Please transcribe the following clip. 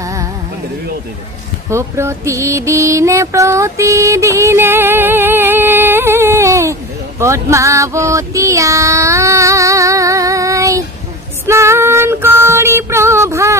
হো প্ৰতিদিনে প্ৰতিদিনে পদ্মাৱতী আই স্নান কৰি প্ৰভা।